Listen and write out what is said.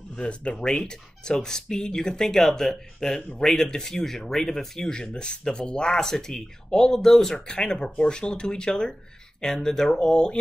The rate. So speed, you can think of the rate of diffusion, rate of effusion, the velocity, all of those are kind of proportional to each other, and they're all